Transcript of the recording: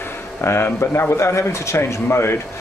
But now without having to change mode,